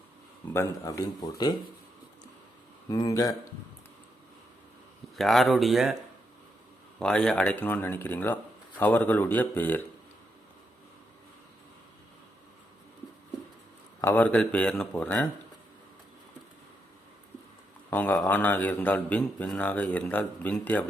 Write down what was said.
பந்த் அப்படின்னு போட்டு இங்கே யாருடைய வாயை அடைக்கணும்னு நினைக்கிறீங்களோ அவர்களுடைய பெயர், அவர்கள் பெயர்னு போடுறேன். அவங்க ஆணாக இருந்தால் பின், பெண்ணாக இருந்தால் பின்தே.